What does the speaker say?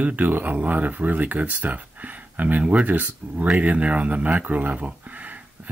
Do a lot of really good stuff. I mean, we're just right in there on the macro level.